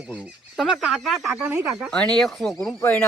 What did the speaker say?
તમે કાકા કાકા નહીં કાકા. અને એક છોકરું.